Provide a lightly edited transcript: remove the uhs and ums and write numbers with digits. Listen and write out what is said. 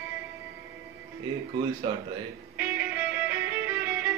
A cool shot, right?